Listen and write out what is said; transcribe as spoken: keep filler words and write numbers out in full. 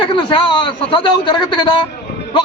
సజావు జరగద్దు కదా.